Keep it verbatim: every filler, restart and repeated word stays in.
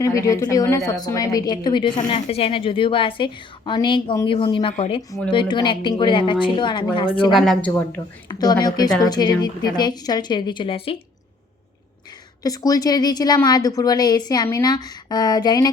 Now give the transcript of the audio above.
Video তুলিও না সবসময়, এক তো ভিডিও সামনে আসতে চায় না, যদিও বা আসে অনেক অঙ্গি ভঙ্গিমা করে। তো একটুখানি অ্যাক্টিং করে দেখাচ্ছিলো আর আমি হাসছিলাম। লাগছে বড্ড। তো আমি ওকে স্কুল ছেড়ে দিতে যাচ্ছি, চলো ছেড়ে দিয়ে চলে আসি। তো স্কুল ছেড়ে দিয়েছিলাম, আর দুপুরবেলা এসে আমি না জানি না।